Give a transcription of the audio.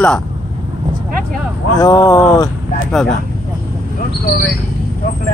La. Oh, bye bye.